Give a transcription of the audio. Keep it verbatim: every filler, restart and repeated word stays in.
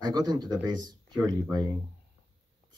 I got into the bass purely by.